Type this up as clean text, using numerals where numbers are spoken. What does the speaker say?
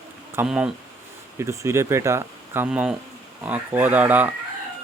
ఖమ్మం, ఇటు సూర్యాపేట, ఖమ్మం, కోదాడ.